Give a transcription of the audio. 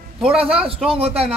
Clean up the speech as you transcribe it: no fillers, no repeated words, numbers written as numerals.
थोड़ा सा स्ट्रांग होता है।